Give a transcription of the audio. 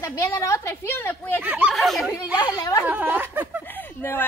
Viene la otra y fío le pude chiquita y ya se levanta. No.